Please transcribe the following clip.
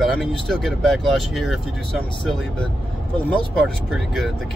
I mean, you still get a backlash here if you do something silly, but for the most part, it's pretty good. The